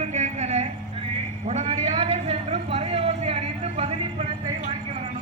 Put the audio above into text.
கேட்கல. உடனடியாக சென்று பறையோசை அடித்து பகுதி பணத்தை வாங்கி வரணும்.